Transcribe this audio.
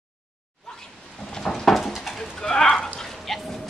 Walk it. Good girl. Yes.